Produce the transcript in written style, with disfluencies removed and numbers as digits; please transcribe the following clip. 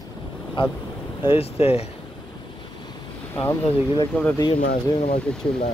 Vamos a seguirle aquí un ratillo más, miren nomás qué chula.